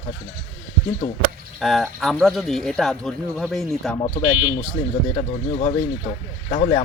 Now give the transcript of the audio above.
শুনে। কিন্তু আমরা যদি এটা ধর্মীয়ভাবেই নিতাম, অথবা একজন মুসলিম যদি এটা ধর্মীয়ভাবেই নিত, তাহলে।